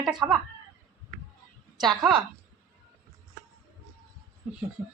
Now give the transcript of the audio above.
একটা খাবা? চা খাবা?